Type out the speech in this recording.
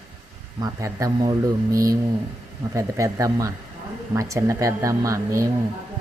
మా పెద్దమ్మోళ్ళు, మేము, మా పెద్ద పెద్దమ్మ, మా చిన్న పెద్దమ్మ, మేము.